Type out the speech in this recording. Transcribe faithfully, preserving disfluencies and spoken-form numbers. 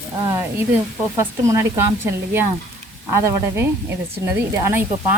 இது இப்போ ஃபஸ்ட்டு முன்னாடி காமிச்சேன் இல்லையா, அதை விடவே இது சின்னது இது. ஆனால் இப்போ பா.